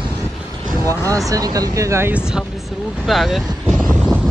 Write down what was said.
वहाँ से निकल के गाइस हम इस रूट पे आ गए।